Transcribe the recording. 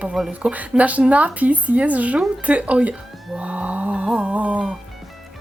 Powolutku. Nasz napis jest żółty. Oj. Wow.